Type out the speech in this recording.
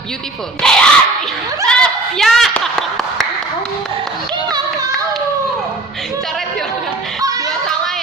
Beautiful. Ya. Coret silakan. Dua sama.